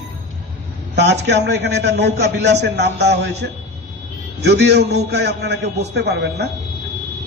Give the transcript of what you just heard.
তা আজকে আমরা এখানে একটা নৌকা বিলাসের নাম দেওয়া হয়েছে, যদিও নৌকায় আপনারা কেউ বসতে পারবেন না।